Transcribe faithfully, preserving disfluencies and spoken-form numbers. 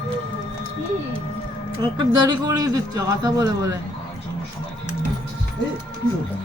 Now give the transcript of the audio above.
ওকে দেরি করিয়ে দিচ্ছে কথা বলে বলে।